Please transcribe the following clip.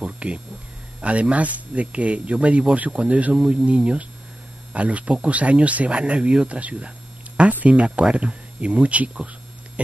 Porque además de que yo me divorcio cuando ellos son muy niños, a los pocos años se van a vivir a otra ciudad. Ah, sí, me acuerdo. Y muy chicos.